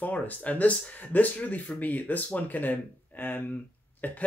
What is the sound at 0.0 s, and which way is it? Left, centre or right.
Speech, left.